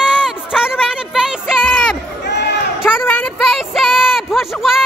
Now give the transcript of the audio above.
Turn around and face him! Turn around and face him! Push away!